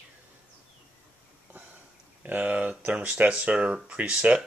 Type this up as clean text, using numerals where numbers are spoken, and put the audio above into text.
Thermostats are preset.